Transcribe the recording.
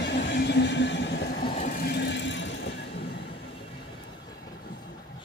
(no speech)